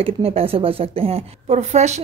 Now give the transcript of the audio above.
कितने पैसे बच सकते हैं। प्रोफेशनल।